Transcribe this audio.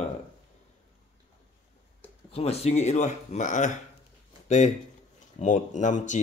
Không phải suy nghĩ luôn. Mã T159.